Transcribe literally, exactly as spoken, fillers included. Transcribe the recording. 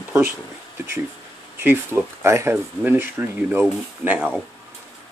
Personally, the chief. Chief, look, I have ministry, you know, now.